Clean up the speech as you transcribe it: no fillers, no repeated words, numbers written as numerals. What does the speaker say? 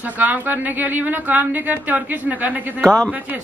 काम करने के लिए भी ना काम नहीं करते और किसने करने, कितने काम बचे।